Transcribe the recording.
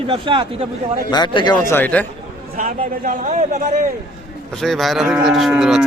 ভাইয়ারটা কেমন চাই এটা? আসলে এই ভাইরা কিন্তু একটা সুন্দর বাচ্চা।